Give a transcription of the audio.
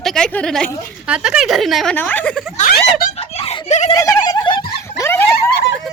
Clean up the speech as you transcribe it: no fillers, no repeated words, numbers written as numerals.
आता काय खरं नाही, आता काय खरं नाही म्हणावा.